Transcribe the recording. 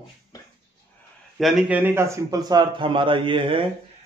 यानी कहने का सिंपल सा अर्थ हमारा ये है।